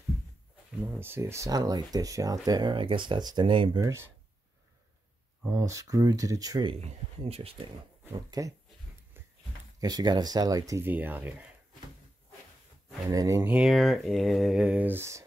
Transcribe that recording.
I see a satellite dish out there. I guess that's the neighbors. All screwed to the tree. Interesting. Okay. Guess you got a satellite TV out here. And then in here is